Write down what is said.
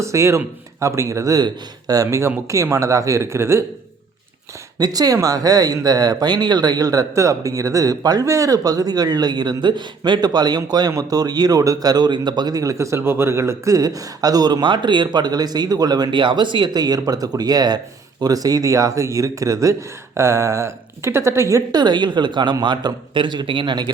சேரும் அப்படிங்கிறது மிக முக்கியமானதாக இருக்கிறது. நிச்சயமாக இந்த பயணிகள் ரயில் ரத்து அப்படிங்கிறது பல்வேறு பகுதிகளில் இருந்து மேட்டுப்பாளையம், கோயம்புத்தூர், ஈரோடு, கரூர் இந்த பகுதிகளுக்கு செல்பவர்களுக்கு அது ஒரு மாற்று ஏற்பாடுகளை செய்து கொள்ள வேண்டிய அவசியத்தை ஏற்படுத்தக்கூடிய ஒரு செய்தியாக இருக்கிறது. கிட்டத்தட்ட 8 ரயில்களுக்கான மாற்றம் தெரிஞ்சுக்கிட்டீங்கன்னு நினைக்கிறேன்.